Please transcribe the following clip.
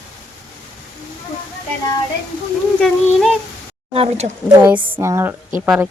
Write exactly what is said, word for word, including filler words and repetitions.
Guys, ഞങ്ങൾ ഈ പറി.